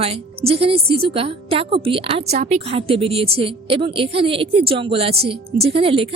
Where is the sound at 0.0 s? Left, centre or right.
Right.